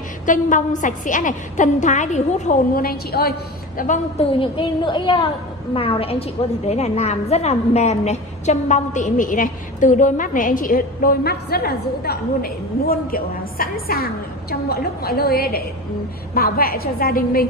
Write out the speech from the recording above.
Kênh bong sạch sẽ này, thần thái thì hút hồn luôn anh chị ơi. Dạ vâng, từ những cái lưỡi mào này anh chị có thể thấy là làm rất là mềm này, châm bong tỉ mỉ này, từ đôi mắt này anh chị, đôi mắt rất là dữ tợn luôn, để luôn kiểu là sẵn sàng trong mọi lúc mọi nơi ấy, để bảo vệ cho gia đình mình.